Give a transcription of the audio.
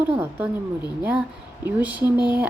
어떤 인물이냐? 유심의